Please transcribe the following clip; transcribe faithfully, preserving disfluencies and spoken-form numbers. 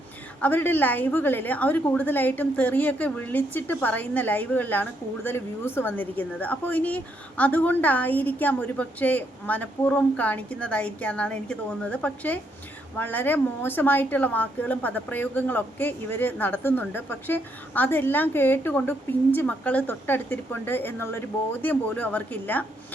അവരുടെ ലൈവുകളിൽ അവർ കൂടുതലായിട്ടും തെറിയൊക്കെ വിളിച്ചിട്ട് പറയുന്ന ലൈവുകളിലാണ് കൂടുതൽ വ്യൂസ് വന്നിരിക്കുന്നത്. അപ്പോൾ ഇനി അതുകൊണ്ടായിരിക്കാം ഒരു പക്ഷേ മനഃപൂർവ്വം കാണിക്കുന്നതായിരിക്കാം എന്നാണ് എനിക്ക് തോന്നുന്നത്. പക്ഷേ വളരെ മോശമായിട്ടുള്ള വാക്കുകളും പദപ്രയോഗങ്ങളൊക്കെ ഇവർ നടത്തുന്നുണ്ട്. പക്ഷേ അതെല്ലാം കേട്ടുകൊണ്ട് പിഞ്ച് മക്കൾ തൊട്ടടുത്തിരിപ്പുണ്ട് എന്നുള്ളൊരു ബോധ്യം പോലും അവർക്കില്ല.